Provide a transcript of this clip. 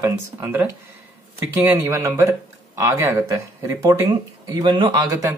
ಅಂದ್ರೆ picking an even number ಆಗೇ ಆಗುತ್ತೆ, ರಿಪೋರ್ಟಿಂಗ್ ಈವನ್ನು ಆಗುತ್ತೆ.